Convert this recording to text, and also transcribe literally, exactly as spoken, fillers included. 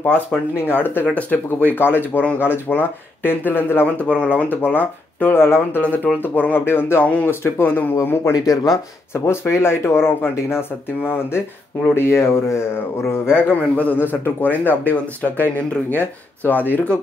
Pass பண்ணிட்டு நீங்கள் அடுத்த கட்ட ஸ்டெப்புக்கு போய் காலேஜ் போகிறவங்க காலேஜ் போகலாம், டென்த்துலேருந்து லெவன்த்து போகிறவங்க லெவன்த்து போகலாம், டுவெல் லெவன்த்துலேருந்து டுவெல்த்து போகிறவங்க அப்படியே வந்து அவங்கவுங்க ஸ்டெப்பை வந்து மூவ் பண்ணிகிட்டே இருக்கலாம். சப்போஸ் ஃபெயில் ஆகிட்டு வரோம் உட்காந்துட்டிங்கன்னா சத்தியமாக வந்து உங்களுடைய ஒரு ஒரு வேகம் என்பது வந்து சற்று குறைந்து அப்படியே வந்து ஸ்டக் ஆகி நின்றுவீங்க. ஸோ அது இருக்க.